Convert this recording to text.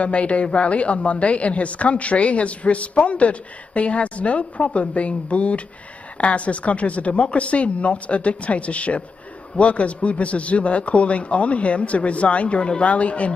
May Day rally on Monday in his country, has responded that he has no problem being booed, as his country is a democracy, not a dictatorship. Workers booed Mr. Zuma, calling on him to resign during a rally in